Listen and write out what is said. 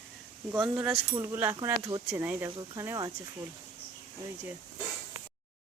গন্ধরাজ ফুলগুলো এখন আর ধরছে না। এই দেখো ওখানেও আছে ফুল, ওই যে।